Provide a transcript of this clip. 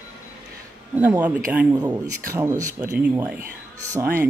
I don't know why we're going with all these colours, but anyway, cyan,